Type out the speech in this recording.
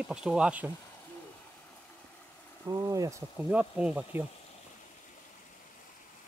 Pastor, eu acho, hein? Olha só, comeu a pomba aqui, ó.